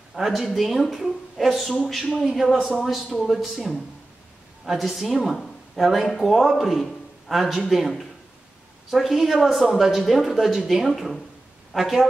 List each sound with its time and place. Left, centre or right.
0.1 s a woman's voice: centre